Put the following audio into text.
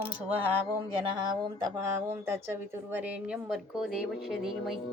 ఓం సువః ఓం జనః ఓం తపః ఓం తత్సవితుర్వరేణ్యం భర్గో దేవస్య ధీమహి.